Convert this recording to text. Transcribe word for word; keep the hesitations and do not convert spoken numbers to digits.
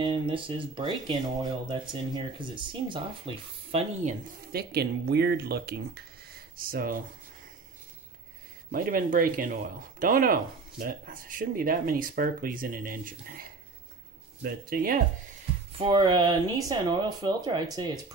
And this is break-in oil that's in here because it seems awfully funny and thick and weird looking. So, might have been break-in oil. Don't know. But shouldn't be that many sparklies in an engine. But uh, yeah, for a Nissan oil filter, I'd say it's